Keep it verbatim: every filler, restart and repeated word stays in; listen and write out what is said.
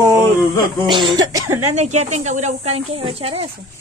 Dale, que tenga, voy a ir a buscar en qué va a echar eso.